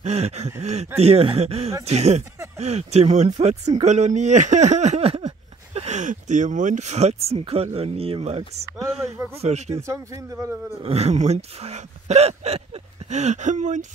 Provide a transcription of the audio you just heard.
Die Mundfotzenkolonie. Die Mundfotzenkolonie, Max. Warte mal, ich mal gucken, ob ich den Song finde. Warte, warte. Mundfeuer.